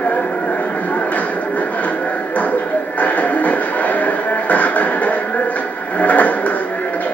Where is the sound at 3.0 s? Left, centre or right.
Left.